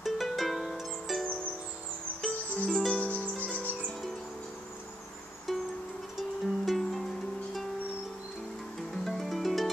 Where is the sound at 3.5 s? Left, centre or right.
Left.